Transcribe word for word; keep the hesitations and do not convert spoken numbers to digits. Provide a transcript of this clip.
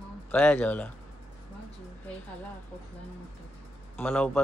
काय जेवला? भाजी काही खाला पोटला. मला उपास.